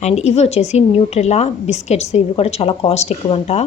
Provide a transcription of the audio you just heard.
And ఇవి వచ్చేసి Nutrela biscuits, ఇవి కూడా చాలా కాస్ట్ ఎక్కువ అంట.